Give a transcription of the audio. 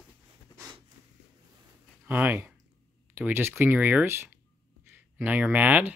Hi. Did we just clean your ears? And now you're mad?